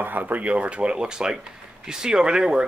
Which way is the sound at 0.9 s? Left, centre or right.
Centre.